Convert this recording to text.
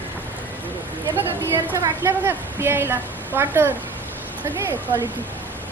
हे बघा, बियरच्या बाटल्या बघा, पियायला वॉटर, सगळे क्वालिटी.